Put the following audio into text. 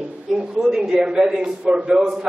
Including the embeddings for those